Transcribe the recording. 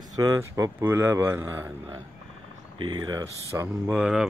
Suas popula banana, ira sambara.